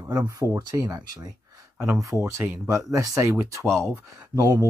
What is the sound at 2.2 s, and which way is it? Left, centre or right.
Speech, right.